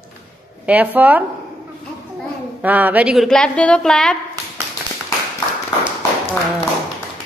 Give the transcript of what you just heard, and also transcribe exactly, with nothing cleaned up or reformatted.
A for? हाँ, very good. Clap दे दो, clap. हाँ।